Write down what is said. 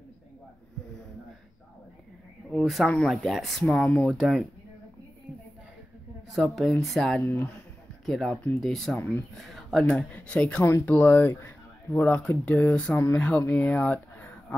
Or something like that. Smile more, don't stop being sad and get up and do something. I don't know. So comment below what I could do or something to help me out.